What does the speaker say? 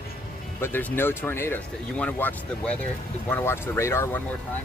But there's no tornadoes. You want to watch the weather? You want to watch the radar one more time?